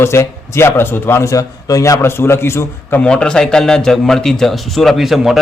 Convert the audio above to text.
છે, જે આપણે શોધવાનું છે. તો અહીંયા આપણે શું લખીશું કે મોટરસાયકલના મળતી શું લખ્યું છે? મોટર.